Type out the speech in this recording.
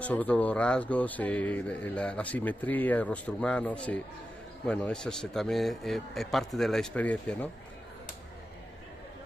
Sobre todo los rasgos, y la simetría, el rostro humano, sí. Bueno, eso también es parte de la experiencia, ¿no?